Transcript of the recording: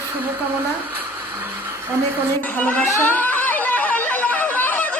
শুভকামনা, অনেক অনেক ভালোবাসা।